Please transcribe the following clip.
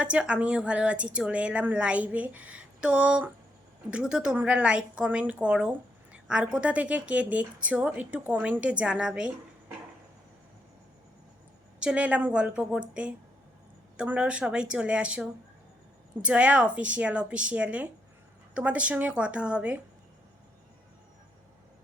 আছো? আমিও ভালো আছি। চলে এলাম লাইভে। তো দ্রুত তোমরা লাইক কমেন্ট করো, আর কোথা থেকে কে দেখছো একটু কমেন্টে জানাবে। চলে এলাম গল্প করতে, তোমরাও সবাই চলে আসো জয়া অফিসিয়ালে, তোমাদের সঙ্গে কথা হবে।